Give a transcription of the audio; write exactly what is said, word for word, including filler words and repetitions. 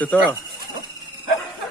তো।